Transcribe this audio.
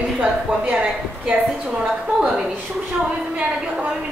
Mtu akikwambia na kiasi hicho unaona kama huyu amenishusha, huyu mimi anajua kama mimi.